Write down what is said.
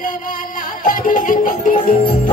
वाला।